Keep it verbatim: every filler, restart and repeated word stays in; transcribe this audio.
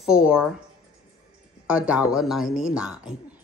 for a dollar ninety-nine.